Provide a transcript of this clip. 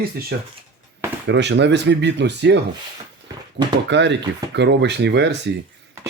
Тисяча. Коротше, на 8-бітну Сегу купа каріків в коробочній версії.